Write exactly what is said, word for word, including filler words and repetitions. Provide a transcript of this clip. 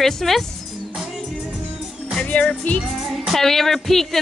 Christmas? Have you ever peeked? Have you ever peeked in